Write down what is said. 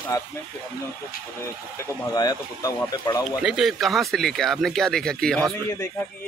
हाथ में, फिर हमने उसको कुत्ते को भगाया तो कुत्ता वहाँ पे पड़ा हुआ था। नहीं तो ये कहाँ से लेके आए? आपने क्या देखा कि मैंने ये देखा कि।